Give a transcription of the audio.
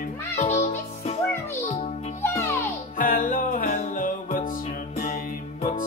My name is Squirrely. Yay! Hello, hello, what's your name? What's